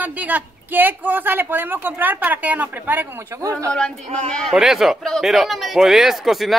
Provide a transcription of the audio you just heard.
Diga qué cosa le podemos comprar para que ella nos prepare con mucho gusto. No, no lo han no me, Por eso, pero producción no me ha dicho nada. podés cocinar.